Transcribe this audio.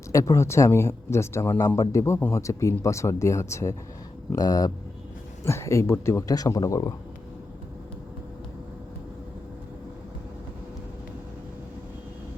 এরপর হচ্ছে আমি জাস্ট আমার নাম্বার দেবো এবং হচ্ছে পিন পাসওয়ার্ড দিয়ে হচ্ছে এই ভর্তি প্রক্রিয়া সম্পন্ন করব।